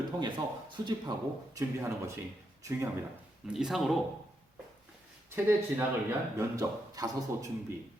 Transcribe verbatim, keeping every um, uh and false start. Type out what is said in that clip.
통해서 수집하고 준비하는 것이 중요합니다. 음, 이상으로 체대 진학을 위한 면접, 자소서 준비.